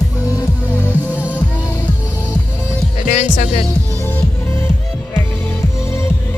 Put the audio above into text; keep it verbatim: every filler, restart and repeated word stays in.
They're doing so good. Very good.